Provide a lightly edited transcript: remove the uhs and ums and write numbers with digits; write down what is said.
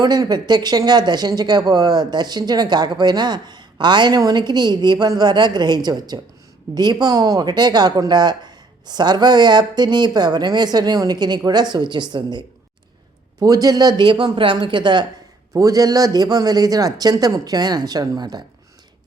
దేవుడిని ప్రత్యక్షంగా దర్శించడం కాకపోయినా ఆయన ఉనికిని ఈ దీపం ద్వారా గ్రహించవచ్చు. దీపం ఒకటే కాకుండా సర్వవ్యాప్తిని, పరమేశ్వరుని ఉనికిని కూడా సూచిస్తుంది. పూజల్లో దీపం ప్రాముఖ్యత. పూజల్లో దీపం వెలిగించడం అత్యంత ముఖ్యమైన అంశం అన్నమాట.